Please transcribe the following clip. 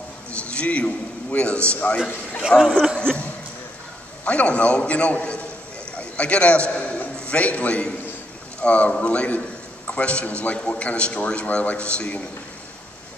Gee whiz, I don't know. You know, I get asked vaguely related questions like what kind of stories would I like to see, and